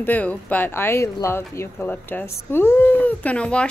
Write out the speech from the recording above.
Bamboo, but I love eucalyptus. Ooh, gonna wash.